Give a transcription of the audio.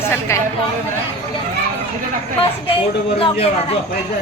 चल काय. First day.